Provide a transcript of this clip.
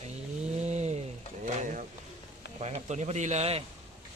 นี่ นี่ครับ แขวนกับตัวนี้พอดีเลย